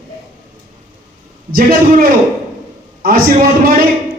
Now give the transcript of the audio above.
ಜಗದ್ಗುರುಗಳು ಆಶೀರ್ವಾದ ಮಾಡಿ.